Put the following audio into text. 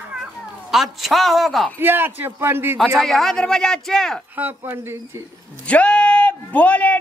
अच्छा होगा। या छे पंडित जी। अच्छा यहाँ दरवाजा छे। हाँ पंडित जी। जय भोले।